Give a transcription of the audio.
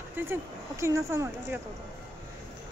全然お気になさらないで、ありがとうございます。